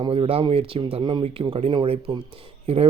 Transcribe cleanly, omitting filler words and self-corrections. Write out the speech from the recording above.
நமது விடாமுயற்சியும் தன்னம்பிக்கையும் கடின உழைப்பும்.